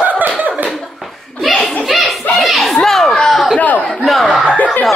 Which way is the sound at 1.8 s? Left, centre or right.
Centre.